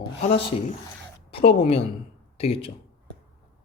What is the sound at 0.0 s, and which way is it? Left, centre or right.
Speech, left.